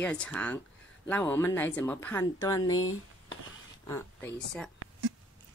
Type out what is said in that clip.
较长。那我们来怎么判断呢？等一下。